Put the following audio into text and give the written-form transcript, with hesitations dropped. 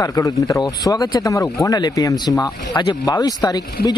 ખેડૂત મિત્રો, સ્વાગત છે તમારું ગોંડલ એપીએમસીમાં. આજે 22 તારીખ, બીજો.